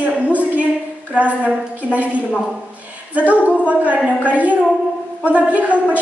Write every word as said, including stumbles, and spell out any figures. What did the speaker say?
Музыки к разным кинофильмам. За долгую вокальную карьеру он объехал почти